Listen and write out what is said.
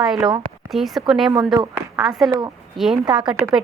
రూపాయలు తీసుకునే ముందు అసలు ఏం తాకట్టు.